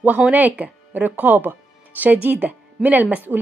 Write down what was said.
وهناك رقابة شديدة من المسؤولين.